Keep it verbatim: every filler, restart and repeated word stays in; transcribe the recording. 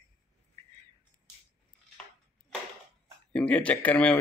इनके चक्कर में।